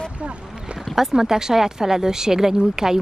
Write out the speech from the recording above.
Azt mondták, saját felelősségre nyújkáljunk.